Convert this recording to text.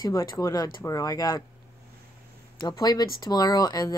Too much going on tomorrow. I got appointments tomorrow, and